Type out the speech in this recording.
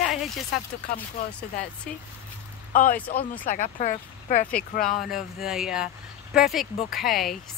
I just have to come close to that. See? Oh, it's almost like a perfect round of the perfect bouquet.